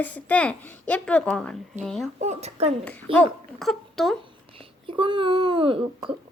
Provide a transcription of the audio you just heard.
했을 때 예쁠 것 같네요. 잠깐. 컵도? 이거는.